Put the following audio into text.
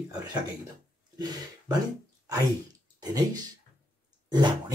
Ahora se ha caído. ¿Vale? Ahí tenéis la moneda.